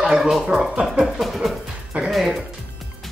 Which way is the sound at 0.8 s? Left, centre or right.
Centre.